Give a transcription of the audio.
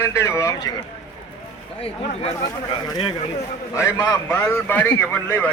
तरी भाऊ आमच्याकडे. अरे माल बारीक आहे पण लय भारी.